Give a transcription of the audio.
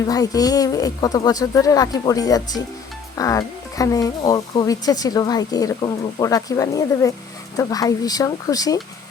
ভাইকেই এই কত বছর ধরে রাখি পরিয়ে যাচ্ছি। আর এখানে ওর খুব ইচ্ছে ছিল ভাইকে এরকম রূপোর রাখি বানিয়ে দেবে, তো ভাই ভীষণ খুশি।